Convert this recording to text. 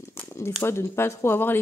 Des fois de ne pas trop avoir les